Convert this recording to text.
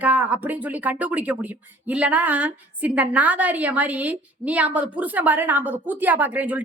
அப்படின்னு சொல்லி கண்டுபிடிக்க முடியும். இல்லைன்னா இந்த நாதாரிய மாதிரி நீ 50 புருஷன் பாரு, நான் 50 கூத்தியா பாக்குறேன்னு சொல்லிட்டு.